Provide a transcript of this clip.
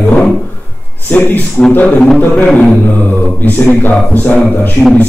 Se discută de multă vreme în Biserica Apuseană, dar și în